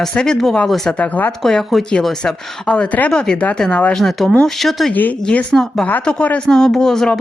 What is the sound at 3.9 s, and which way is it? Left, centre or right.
Speech, centre.